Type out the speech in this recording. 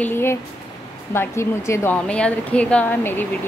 लिए। बाकी मुझे दुआ में याद रखिएगा। मेरी वीडियो।